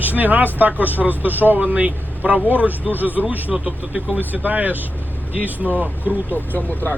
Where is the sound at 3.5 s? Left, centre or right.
Centre.